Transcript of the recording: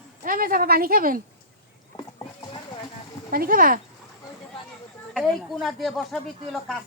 এই মেজা, পানি খাবেন? পানি খাবা? এই কোনা দিয়ে বসাবি তুই হলো।